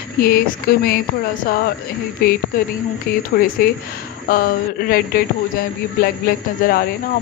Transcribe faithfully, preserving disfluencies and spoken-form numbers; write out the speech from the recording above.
ये इसको मैं थोड़ा सा वेट कर रही हूँ कि ये थोड़े से रेड रेड हो जाएं। अभी ब्लैक ब्लैक नज़र आ रहे हैं ना।